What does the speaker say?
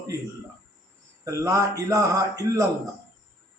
লা ইলাহা ইল্লাল্লাহ।